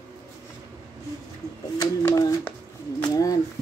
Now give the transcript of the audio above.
Pagulma. Ayan.